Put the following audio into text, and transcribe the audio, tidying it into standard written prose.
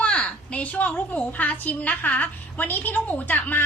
ในช่วงลูกหมูพาชิมนะคะ วันนี้พี่ลูกหมูจะมา